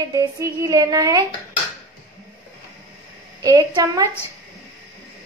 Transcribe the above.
देसी घी लेना है 1 चम्मच।